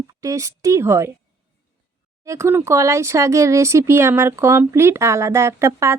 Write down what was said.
Tasty হয়। দেখুন, কলাই শাকের রেসিপি আমার কমপ্লিট। আলাদা একটা পাত্র।